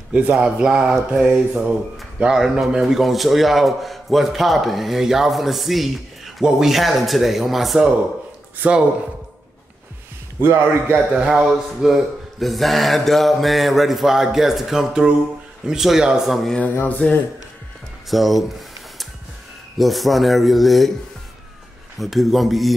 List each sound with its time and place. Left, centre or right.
0.1 s speech: centre
8.5 s speech: centre
10.4 s a man's voice: right
11.1 s speech: centre
16.8 s speech: left
18.1 s speech: centre
19.8 s speech: centre
22.0 s speech: centre